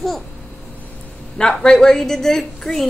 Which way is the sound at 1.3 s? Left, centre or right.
Centre.